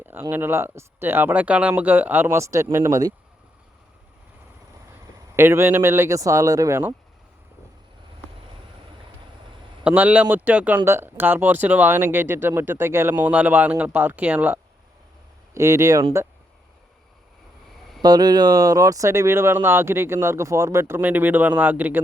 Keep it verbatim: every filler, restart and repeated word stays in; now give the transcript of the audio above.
അങ്ങനെയുള്ള സ്റ്റേ- അവിടെയൊക്കെയാണെങ്കിൽ നമുക്ക് ആറ് മാസം സ്റ്റേറ്റ്മെൻറ്റ് മതി. എഴുപതിന് മേളിലേക്ക് സാലറി വേണം. അപ്പം നല്ല മുറ്റമൊക്കെ ഉണ്ട്. കാർ പോർച്ചിൽ വാഹനം കയറ്റിയിട്ട് മുറ്റത്തേക്കായാലും മൂന്നാല് വാഹനങ്ങൾ പാർക്ക് ചെയ്യാനുള്ള ഏരിയ ഉണ്ട്. ഇപ്പോൾ ഒരു റോഡ് സൈഡ് വീട് വേണമെന്ന് ആഗ്രഹിക്കുന്നവർക്ക്, ഫോർ ബെഡ്റൂമിന്റെ വീട് വേണമെന്ന് ആഗ്രഹിക്കുന്ന.